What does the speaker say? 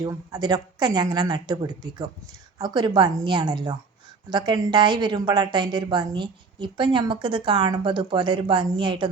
അതിലൊക്കെ ഞാൻ ഇങ്ങനെ നട്ട് പിടിപ്പിക്കും. അതൊക്കെ ഒരു ഭംഗിയാണല്ലോ. അതൊക്കെ ഉണ്ടായി വരുമ്പോഴാട്ടോ അതിന്റെ ഒരു ഭംഗി. ഇപ്പം നമുക്കിത് കാണുമ്പോൾ ഇതുപോലെ ഒരു ഭംഗിയായിട്ട്.